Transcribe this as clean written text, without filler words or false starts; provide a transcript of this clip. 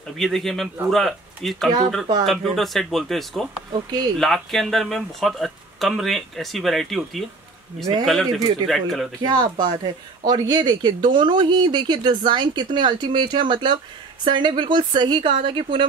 अब ये देखिए मैम, पूरा ये कंप्यूटर सेट बोलते हैं इसको। ओके। लाख के अंदर मैम बहुत कम ऐसी वैरायटी होती है। इसमें कलर देखो, रेड कलर देखिए, क्या बात है। और ये देखिए दोनों ही देखिए डिजाइन कितने अल्टीमेट है। मतलब सर ने बिल्कुल सही कहा था कि पूनम।